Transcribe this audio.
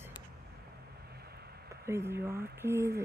Play the Rockies.